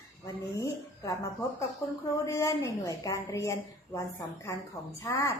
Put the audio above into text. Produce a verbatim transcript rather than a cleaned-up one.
วันนี้กลับมาพบกับคุณครูเดือนในหน่วยการเรียนวันสำคัญของชาติ